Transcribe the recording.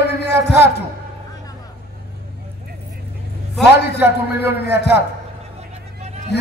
300, furniture tu milioni 300.